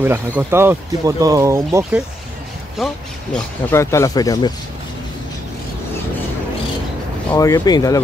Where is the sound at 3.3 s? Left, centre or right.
Centre.